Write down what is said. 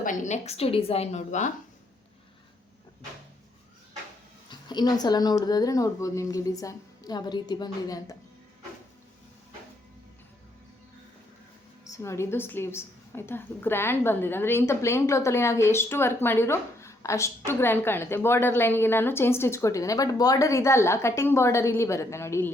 ಬನ್ನಿ, next design ನೋಡುವ. ಇನ್ನೊಂದು ಸಲ ನೋಡೋದಾದರೆ ನೋಡ್ಬೋದು ನಿಮಗೆ ಡಿಸೈನ್ ಯಾವ ರೀತಿ ಬಂದಿದೆ ಅಂತ. ಸೊ ನೋಡಿ, ಇದು ಸ್ಲೀವ್ಸ್ ಆಯಿತಾ? ಗ್ರ್ಯಾಂಡ್ ಬಂದಿದೆ. ಅಂದರೆ ಇಂಥ ಪ್ಲೇನ್ ಕ್ಲಾತಲ್ಲಿ ನಾವು ಎಷ್ಟು ವರ್ಕ್ ಮಾಡಿದ್ರು ಅಷ್ಟು ಗ್ರ್ಯಾಂಡ್ ಕಾಣುತ್ತೆ. ಬಾರ್ಡರ್ ಲೈನಿಗೆ ನಾನು ಚೈನ್ ಸ್ಟಿಚ್ ಕೊಟ್ಟಿದ್ದೇನೆ. ಬಟ್ ಬಾರ್ಡರ್ ಇದಲ್ಲ, ಕಟಿಂಗ್ ಬಾರ್ಡರ್ ಇಲ್ಲಿ ಬರುತ್ತೆ ನೋಡಿ ಇಲ್ಲಿ.